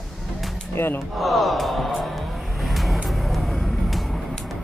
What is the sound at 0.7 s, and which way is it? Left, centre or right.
Speech, left.